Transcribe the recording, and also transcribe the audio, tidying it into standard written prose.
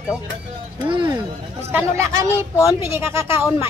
Basta wala ka ngipon, pwede ka kakaon.